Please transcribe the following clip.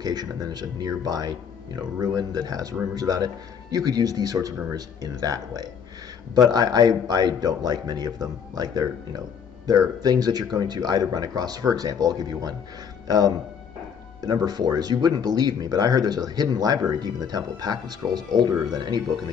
And then there's a nearby, ruin that has rumors about it. You could use these sorts of rumors in that way. But I don't like many of them. Like they're things that you're going to either run across. For example, I'll give you one. Number 4 is, you wouldn't believe me, but I heard there's a hidden library deep in the temple packed with scrolls older than any book in the